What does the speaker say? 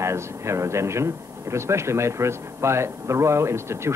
As Hero's engine. It was specially made for us by the Royal Institution.